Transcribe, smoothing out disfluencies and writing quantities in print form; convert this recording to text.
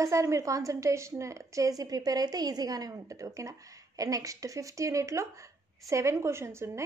ఒకసారి మీరు కాన్సన్ట్రేషన్ చేసి ప్రిపేర్ అయితే ఈజీగానే ఉంటుంది, ఓకేనా. And next fifth యూనిట్లో 7 క్వశ్చన్స్ ఉన్నాయి.